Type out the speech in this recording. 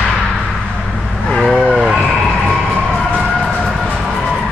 Oh.